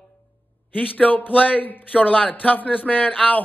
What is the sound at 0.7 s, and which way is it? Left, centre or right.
A man's voice, left.